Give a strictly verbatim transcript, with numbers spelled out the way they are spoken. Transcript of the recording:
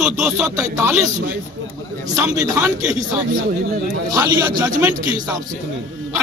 तो दो सौ तैंतालीस में संविधान के हिसाब से, हालिया जजमेंट के हिसाब से।